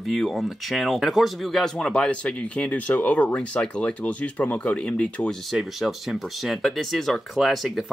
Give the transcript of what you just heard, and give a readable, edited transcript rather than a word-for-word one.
Review on the channel. And of course, if you guys want to buy this figure, you can do so over at Ringside Collectibles. Use promo code MDTOYS to save yourselves 10%. But this is our classic